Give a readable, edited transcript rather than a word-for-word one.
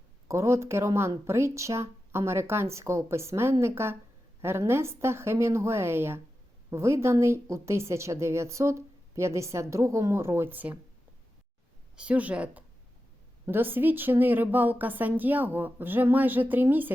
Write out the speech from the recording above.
Короткий роман «Притча» американського письменника Ернеста Хемінгуея, виданий у 1952 році. Сюжет. Досвідчений рибалка Сантьяго вже майже 3 місяці.